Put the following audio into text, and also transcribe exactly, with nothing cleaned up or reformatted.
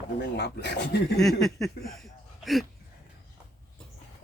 แม่งมับเลย